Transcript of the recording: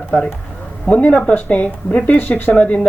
ಮುಂದಿನ ಪ್ರಶ್ನೆ, ಬ್ರಿಟಿಷ್ ಶಿಕ್ಷಣದಿಂದ.